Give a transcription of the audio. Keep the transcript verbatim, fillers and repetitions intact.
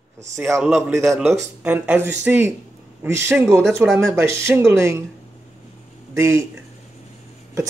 Let's see how lovely that looks. And as you see, we shingled. That's what I meant by shingling the potato.